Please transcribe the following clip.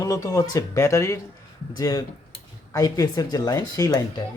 মূলত হচ্ছে ব্যাটারির যে আইপিএসের যে লাইন, সেই লাইনটা।